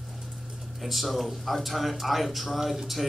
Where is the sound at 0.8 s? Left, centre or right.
Centre.